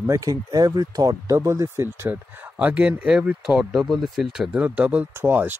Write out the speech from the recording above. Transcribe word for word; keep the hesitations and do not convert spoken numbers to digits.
Making every thought doubly filtered. Again, every thought doubly filtered, you know, double twice.